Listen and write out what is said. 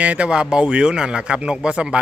แต่ว่าเบาหวิวนั่นล่ะครับ นกบ่สำบาย